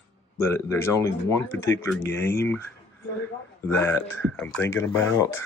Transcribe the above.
But there's only one particular game that I'm thinking about.